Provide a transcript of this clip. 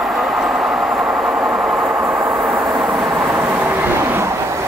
(no speech)